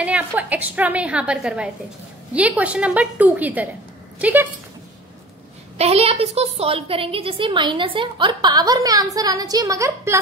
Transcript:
मैंने आपको एक्स्ट्रा में यहां पर करवाए थे, ये क्वेश्चन नंबर 2 की तरह, ठीक है। पहले आप इसको सॉल्व करेंगे, जैसे माइनस है और पावर में आंसर आना चाहिए मगर प्लस।